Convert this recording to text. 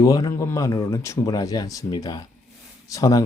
미워하는 것만으로는 충분하지 않습니다. 선한